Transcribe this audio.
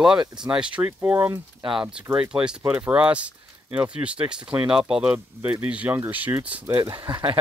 Love it. It's a nice treat for them. It's a great place to put it for us. You know, a few sticks to clean up, although these younger shoots, I